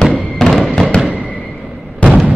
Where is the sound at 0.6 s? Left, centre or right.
Centre.